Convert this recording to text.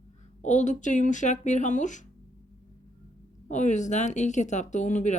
Oldukça yumuşak bir hamur. O yüzden ilk etapta unu biraz